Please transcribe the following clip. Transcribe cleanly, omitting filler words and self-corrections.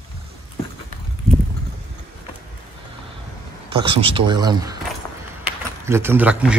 Tak jsem z toho jelen. Kde ten drak může